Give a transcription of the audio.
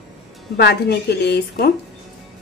बांधने के लिए इसको।